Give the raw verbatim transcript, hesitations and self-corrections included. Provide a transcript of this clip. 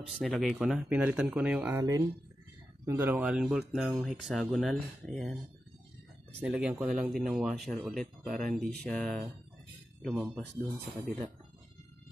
Tapos nilagay ko na. Pinalitan ko na yung allen. Yung dalawang allen bolt ng hexagonal. Ayan. Tapos nilagyan ko na lang din ng washer ulit para hindi siya lumampas doon sa kabila.